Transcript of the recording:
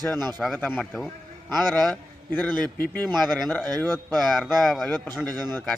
ನಾವು ಸ್ವಾಗತ ಮಾಡ್ತೇವೆ. ಆದ್ರೆ ಇದರಲ್ಲಿ PP ಮಾದರಿ ಅಂದ್ರೆ 50 ಅರ್ಧ 50%.